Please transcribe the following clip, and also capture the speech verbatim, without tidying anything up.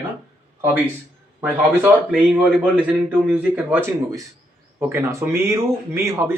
Hobbies. My hobbies are playing volleyball, listening to music and watching movies. ఓకేనా? So మీరు మీ hobbies.